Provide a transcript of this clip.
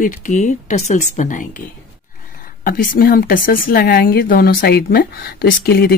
की टसल्स बनाएंगे। अब इसमें हम टसल्स लगाएंगे दोनों साइड में, तो इसके लिए।